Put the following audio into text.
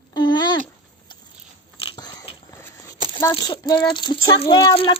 Ben çöpleri Bıçakla almak.